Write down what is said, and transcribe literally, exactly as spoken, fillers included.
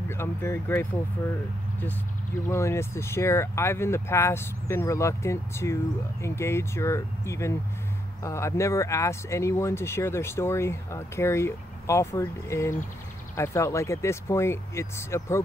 I'm very grateful for just your willingness to share. I've in the past been reluctant to engage or even, uh, I've never asked anyone to share their story. Uh, Carrie offered, and I felt like at this point it's appropriate.